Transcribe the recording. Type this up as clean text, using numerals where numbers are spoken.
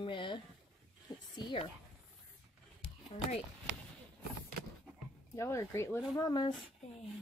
Can't see her. All right. Y'all are great little mamas.